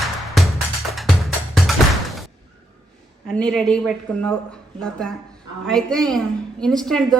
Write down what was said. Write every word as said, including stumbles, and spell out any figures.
అన్నీ రెడీగా పెట్టుకున్నావు లత. అయితే ఇన్స్టెంట్.